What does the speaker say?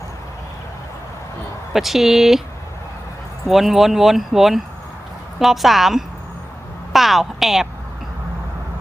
ปวดฉี่ วนวนวนวน รอบสาม เปล่า แอบ